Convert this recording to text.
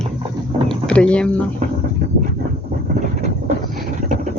Приємно.